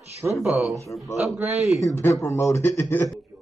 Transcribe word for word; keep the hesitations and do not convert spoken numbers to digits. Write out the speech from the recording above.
Shrimpo. Shrimpo. Upgrade. He's been promoted.